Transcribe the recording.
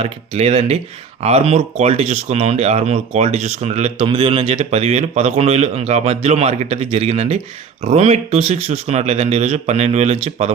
Market లేదండి. Armoor quality చూసుకుందామండి. Armoor quality చూసుకున్నట్లయితే 9,000 నుంచి అయితే 10,000, 11,000 ఇంకా మధ్యలో మార్కెట్ అయితే జరిగిందండి. రోమిట్ 26 చూసుకున్నట్లయితే అండి ఈరోజు 12,000 నుంచి